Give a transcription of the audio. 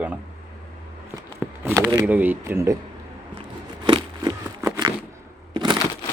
20 kilo weight ഉണ്ട്.